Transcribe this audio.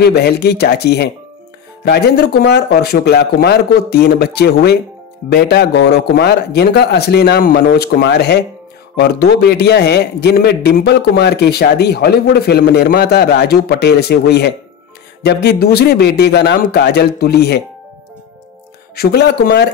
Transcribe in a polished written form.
बहल की चाची हैं। राजेंद्र कुमार और शुक्ला कुमार को 3 बच्चे हुए। बेटा गौरव कुमार, जिनका असली नाम मनोज कुमार है, और 2 बेटियां हैं, जिनमें डिम्पल कुमार की शादी हॉलीवुड फिल्म निर्माता राजू पटेल से हुई है, जबकि दूसरी बेटी का नाम काजल तुली है। शुक्ला कुमार।